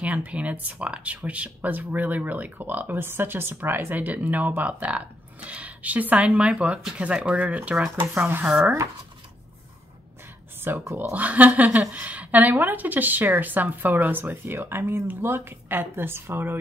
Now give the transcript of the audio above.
Hand-painted swatch, which was really, really cool. It was such a surprise. I didn't know about that. She signed my book because I ordered it directly from her. So cool. And I wanted to just share some photos with you. I mean, look at this photo,